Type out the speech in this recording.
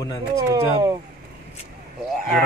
Sekejap.